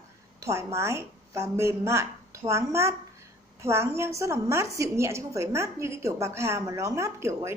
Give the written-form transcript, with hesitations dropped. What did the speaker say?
thoải mái và mềm mại, thoáng mát. Thoáng nhá, rất là mát dịu nhẹ chứ không phải mát như cái kiểu bạc hà mà nó mát kiểu ấy.